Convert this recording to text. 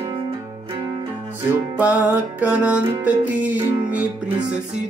Se opacan ante ti, mi princesita.